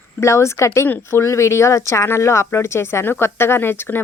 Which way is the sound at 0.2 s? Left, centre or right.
Left.